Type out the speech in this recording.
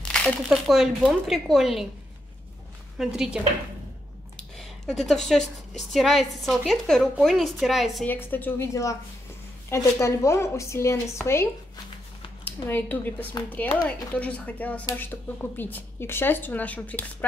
Это такой альбом прикольный. Смотрите. Вот это все стирается салфеткой, рукой не стирается. Я, кстати, увидела этот альбом у Селены Свей. На ютубе посмотрела и тоже захотела Саше такой купить. И, к счастью, в нашем Фикс.